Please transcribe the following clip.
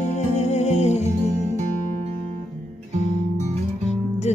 The